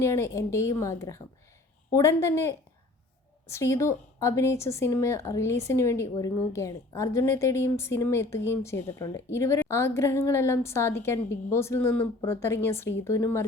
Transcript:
തന്നെയാണ് എന്റെയും ആഗ്രഹം. ഉടൻ തന്നെ ശ്രീതു അഭിനയിച്ച സിനിമ റിലീസിന് വേണ്ടി ഒരുങ്ങുകയാണ്. അർജുനെ തേടിയും സിനിമ എത്തുകയും ചെയ്തിട്ടുണ്ട്. ഇരുവരുടെ ആഗ്രഹങ്ങളെല്ലാം സാധിക്കാൻ ബിഗ് ബോസിൽ നിന്നും പുറത്തിറങ്ങിയ ശ്രീതുവിനും.